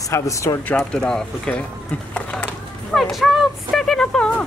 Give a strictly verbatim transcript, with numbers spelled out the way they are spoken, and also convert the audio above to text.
How the stork dropped it off, okay? My child's stuck in a box.